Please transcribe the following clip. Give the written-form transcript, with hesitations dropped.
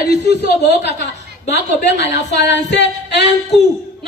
Lisusu oyo boyokaka bakobenga na français un coup.